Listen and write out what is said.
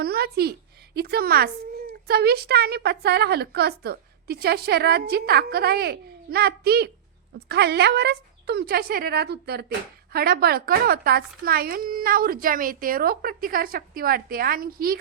म्हणूनच हिचं मांस चविष्ट आणि पचायला हलकं असतं. तिच्या शरीरात जी ताकद आहे ना, ती खाल्ल्यावरच तुमच्या शरीरात उतरते. हाडं बळकट होतात, स्नायूंना ऊर्जा मिळते, रोगप्रतिकार शक्ती वाढते आणि ही.